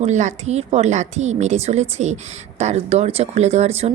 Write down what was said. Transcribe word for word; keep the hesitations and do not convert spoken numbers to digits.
লাথির পর লাথি মেরে চলেছে তার দরজা খুলে দেওয়ার জন্য।